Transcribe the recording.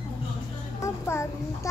먼저.